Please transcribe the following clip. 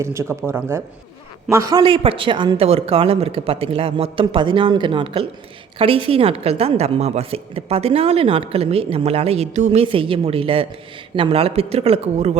தெரிஞ்சுக்க போகிறாங்க. மகாலயபட்ச அந்த ஒரு காலம் இருக்குது பார்த்தீங்களா? மொத்தம் 14 நாட்கள். கடைசி நாட்கள் தான் இந்த அமாவாசை. இந்த 14 நாட்களுமே நம்மளால் எதுவுமே செய்ய முடியல, நம்மளால் பித்ருக்களுக்கு ஒரு